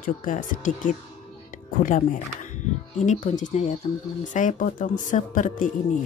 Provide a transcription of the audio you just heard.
Juga sedikit gula merah. Ini buncisnya ya teman-teman, saya potong seperti ini.